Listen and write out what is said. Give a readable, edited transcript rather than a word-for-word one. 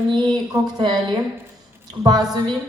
Коктейлі базові.